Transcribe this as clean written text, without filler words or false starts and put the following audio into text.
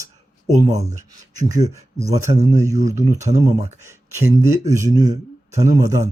Olmalıdır. Çünkü vatanını, yurdunu tanımamak, kendi özünü tanımadan.